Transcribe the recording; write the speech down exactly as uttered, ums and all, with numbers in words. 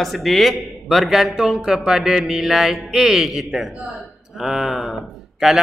Sedih bergantung kepada nilai A kita. Ha. Kalau